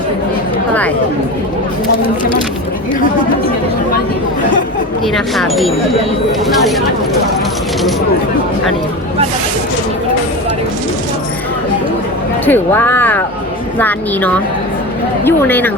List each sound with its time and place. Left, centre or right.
5.1 s speech: centre
12.5 s speech: centre